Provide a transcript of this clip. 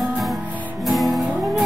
You.